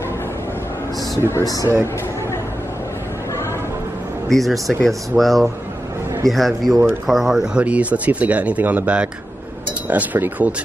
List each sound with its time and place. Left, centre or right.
1.4 s speech: left
4.3 s speech: centre
7.5 s speech: centre